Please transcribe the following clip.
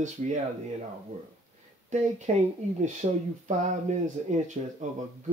This reality in our world. They can't even show you 5 minutes of interest of a